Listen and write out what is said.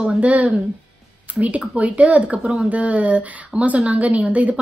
வந்து வீட்டுக்கு போயிட்டு அதுக்கப்புறம் வந்து அம்மா சொன்னாங்க, நீ வந்து இது.